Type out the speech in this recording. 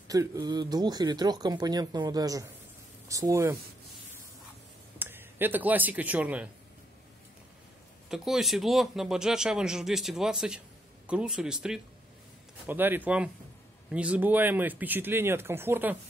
Двух- или трехкомпонентного даже слоя. Это классика черная. Такое седло на Bajaj Avenger 220, Cruise или Street, подарит вам незабываемое впечатление от комфорта.